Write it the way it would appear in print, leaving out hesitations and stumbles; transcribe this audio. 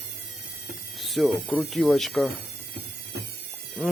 Все, крутилочка.